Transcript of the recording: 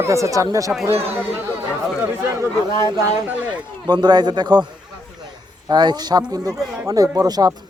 আছে চানমিয়া সাপুরে। বন্ধুরা এই যে দেখো, এই সাপ কিন্তু অনেক বড় সাপ।